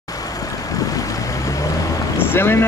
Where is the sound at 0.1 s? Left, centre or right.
Left.